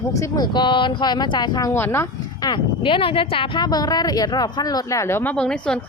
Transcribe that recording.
60 มื้อก่อนค่อยมาจ่ายค่างวดเนาะอ่ะเดี๋ยวน้องจะจ๋าพาเบิงรายละเอียดรอบคันรถแล้วเดี๋ยวมาเบิงในส่วน